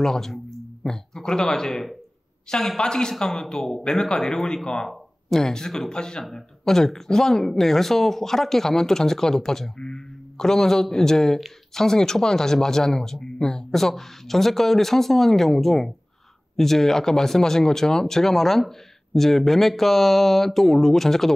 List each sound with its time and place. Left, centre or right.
0.0 s a woman's voice: centre
2.8 s speech: centre